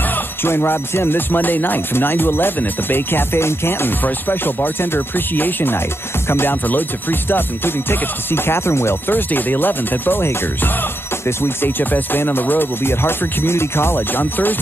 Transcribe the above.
Join Rob Tim this Monday night from 9 to 11 at the Bay Cafe in Canton for a special Bartender Appreciation Night. Come down for loads of free stuff, including tickets to see Catherine Whale Thursday the 11th at Bohager's. This week's HFS Band on the Road will be at Hartford Community College on Thursday.